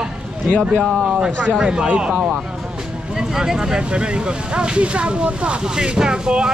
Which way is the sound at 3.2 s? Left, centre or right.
Centre.